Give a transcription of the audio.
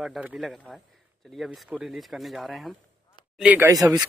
डर भी लग रहा है। चलिए अब इसको रिलीज करने जा रहे हैं हम। चलिए गाइस अब इसको।